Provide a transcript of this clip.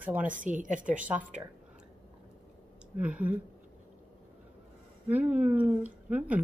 I want to see if they're softer.